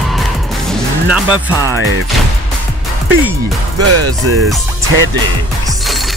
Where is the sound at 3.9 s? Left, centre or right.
Right.